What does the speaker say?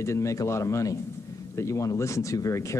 Didn't make a lot of money, that you want to listen to very carefully.